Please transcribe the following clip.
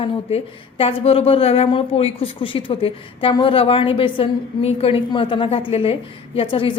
होते. त्याचबरोबर रव्यामुळे पोळी खुसखुशीत होते, त्यामुळे रवा आणि बेसन मी कणिक मळताना घातलेलं आहे. याचा रिझल्ट.